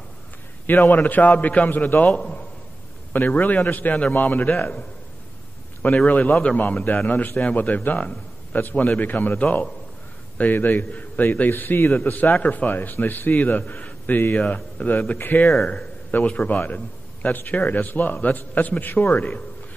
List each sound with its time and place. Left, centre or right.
0.7 s a man's voice: left
3.1 s a man's voice: left
6.6 s a man's voice: left